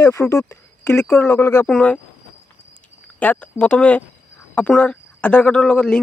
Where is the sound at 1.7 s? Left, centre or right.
Left.